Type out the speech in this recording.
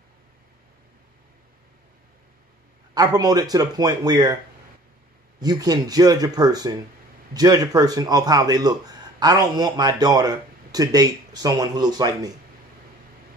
I promote it to the point where you can judge a person off how they look. I don't want my daughter to date someone who looks like me.